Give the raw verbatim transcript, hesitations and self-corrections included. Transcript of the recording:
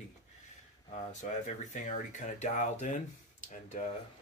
Uh, so I have everything already kind of dialed in, and uh,